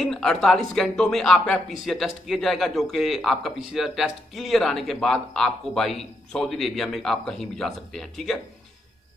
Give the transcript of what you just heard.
इन 48 घंटों में आपका PCR test किया जाएगा, जो कि आपका PCR test clear आने के बाद आपको भाई सऊदी अरेबिया में आप कहीं भी जा सकते हैं, ठीक है।